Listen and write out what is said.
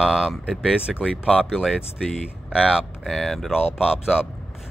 It basically populates the app and it all pops up.